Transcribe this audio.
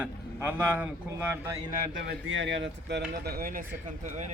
Allah'ım kullarda, ileride ve diğer yaratıklarında da öyle sıkıntı, öyle